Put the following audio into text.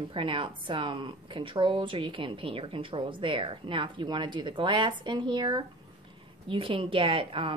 Print out some controls, or you can paint your controls there. Now, if you want to do the glass in here, you can get